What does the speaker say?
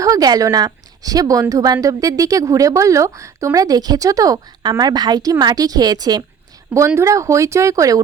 গেল না। সে বন্ধুবান্ধবদের দিকে ঘুরে বলল, তোমরা দেখেছ তো, আমার ভাইটি মাটি খেয়েছে। বন্ধুরা হইচই করে।